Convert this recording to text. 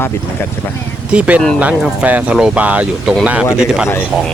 าบินเหมือนกันใช่ไหม ที่เป็นร้านกาแฟ slow bar อยู่ตรงหน้าพิพิธภัณฑ์ของ